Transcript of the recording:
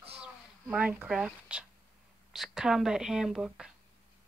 Minecraft. It's Combat Handbook.